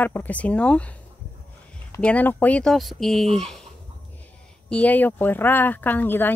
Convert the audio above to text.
Porque si no, vienen los pollitos y ellos pues rascan y dañan.